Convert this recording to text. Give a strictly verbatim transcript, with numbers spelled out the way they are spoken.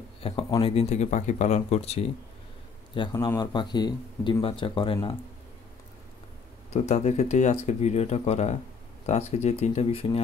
এখন অনেক দিন থেকে পাখি পালন করছি, যে এখন আমার পাখি ডিম বাচ্চা করে না, তো তাদের ক্ষেত্রেই আজকের ভিডিওটা করা। তো আজকে যে তিনটা বিষয় নিয়ে।